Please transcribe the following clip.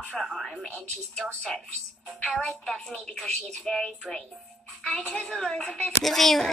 Her arm and she still surfs. I like Bethany because she is very brave. I chose Elizabeth. The